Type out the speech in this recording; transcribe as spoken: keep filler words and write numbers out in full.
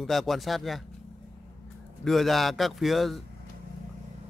Chúng ta quan sát nha. Đưa ra các phía.